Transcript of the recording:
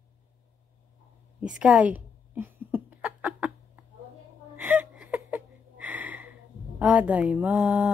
Sky. Aday ma.